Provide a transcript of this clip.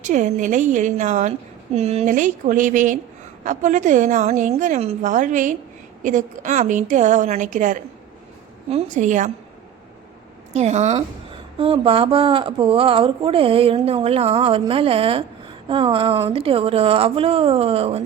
நிலையில் நான் நிலை குலைவேன். அப்பொழுது நான் எங்கனம் வாழ்வேன் இது அப்படின்ட்டு அவர் நினைக்கிறார். சரியா? ஏன்னா பாபா அப்போது அவர் கூட இருந்தவங்கெல்லாம் அவர் மேலே வந்துட்டு ஒரு அவ்வளோ.